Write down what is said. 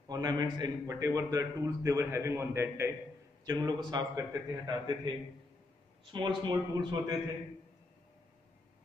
Ornaments and whatever the tools they were having on that time. जंगलों को साफ करते थे, हटाते थे, small small tools होते थे।